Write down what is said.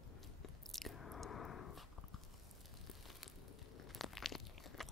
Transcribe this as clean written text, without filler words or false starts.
(no speech)